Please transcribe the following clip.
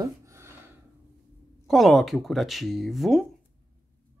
Coloque o curativo.